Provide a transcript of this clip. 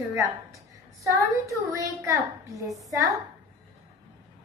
Interrupt. Sorry to wake up, Lisa.